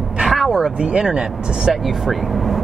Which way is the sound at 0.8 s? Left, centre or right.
Right.